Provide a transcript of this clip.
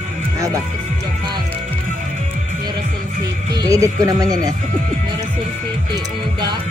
Ano ba? Marites Japan. Mirasol City. I-edit ko naman yan eh. Mirasol City, Ungga.